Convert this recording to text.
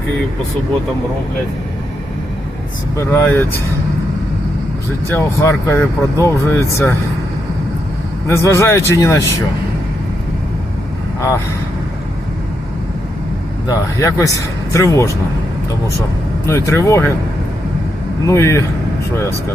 Київ по суботам роблять, збирають. Життя у Харкові продовжується, незважаючи ні на що. А, да, якось тривожно, тому що, ну і тривоги, ну і що я скажу.